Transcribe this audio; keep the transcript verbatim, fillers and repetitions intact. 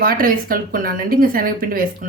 Water వేసి కలుపుకున్నానండి. ఇంకా శనగపిండి వేసుకున్నాను.